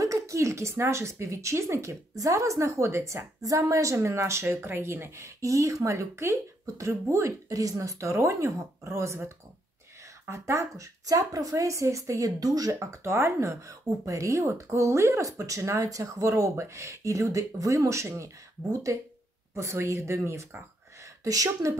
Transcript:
Велика кількість наших співвітчизників зараз знаходиться за межами нашої країни, і їх малюки потребують різностороннього розвитку. А також ця професія стає дуже актуальною у період, коли розпочинаються хвороби, і люди вимушені бути по своїх домівках. То щоб не